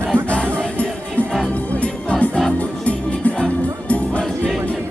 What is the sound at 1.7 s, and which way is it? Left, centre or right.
Music, left.